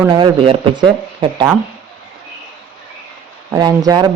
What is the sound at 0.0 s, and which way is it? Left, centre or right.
Speech, centre.